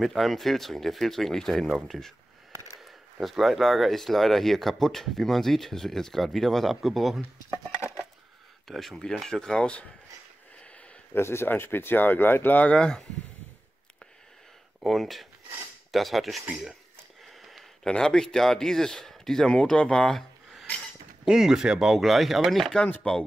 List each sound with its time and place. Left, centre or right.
0.0 s speech: centre
8.6 s speech: centre; by 9.8 s left
11.1 s speech: left
12.7 s speech: centre
14.8 s speech: centre
17.3 s a sound: centre
17.8 s speech: centre
21.3 s speech: centre
23.0 s speech: left